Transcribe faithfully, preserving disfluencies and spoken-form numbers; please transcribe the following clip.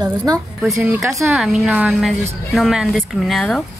No. Pues en mi caso a mí no me, no me han discriminado.